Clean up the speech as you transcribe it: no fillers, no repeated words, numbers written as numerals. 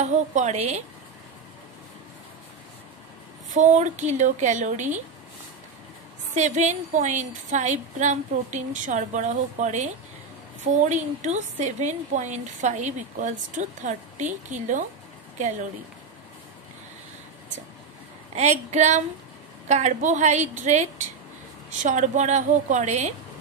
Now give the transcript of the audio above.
করে 4 kilo calorie, 7.5 gram protein সরবরাহ করে 4 into 7.5 equals to 30 kilo calorie. আচ্ছা, 1 গ্রাম কার্বোহাইড্রেট সরবরাহ করে।